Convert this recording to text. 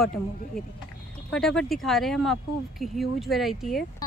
Bottom हो गया। ये देखिए फटाफट दिखा रहे हैं हम आपको, ह्यूज वैरायटी है।